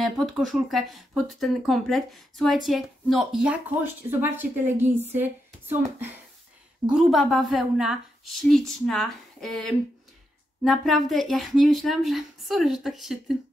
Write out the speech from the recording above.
Pod koszulkę, pod ten komplet. Słuchajcie, no jakość, zobaczcie te leginsy, są gruba bawełna, śliczna. Naprawdę, ja nie myślałam, że, sorry, że tak się tym